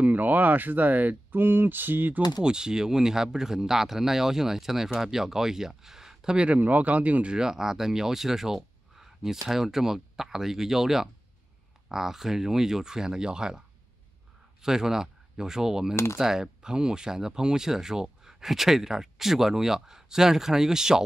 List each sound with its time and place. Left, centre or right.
0.0 s speech: right
2.4 s speech: centre
6.3 s speech: right
6.6 s speech: right
7.3 s speech: centre